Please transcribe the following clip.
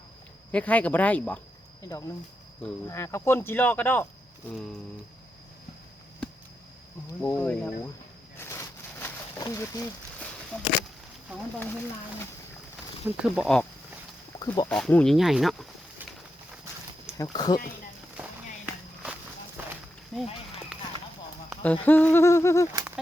เฮ็ดไข่ก็บ่ได้บ่ ให้ดอกหนึ่ง เออ หาเขาก้นจิรอก็ดอก โอ้ย โอ้ เปื่อยแล้ว พี่อยู่พี่ ของมันบ่เห็นลายนะ มันคือบ่ออก คือบ่ออกหมู่ใหญ่ๆ เนาะ แถวเคอะ นี่ เออ